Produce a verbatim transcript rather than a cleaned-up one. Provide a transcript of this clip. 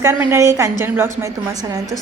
नमस्कार मंडळी, कांचन ब्लॉग्समध्ये तुम्हा सगळ्यांचं.